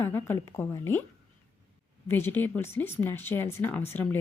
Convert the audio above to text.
బాగా కలుపుకోవాలి. వెజిటేబుల్స్ని స్మాష్ చేయాల్సిన అవసరం లేదు.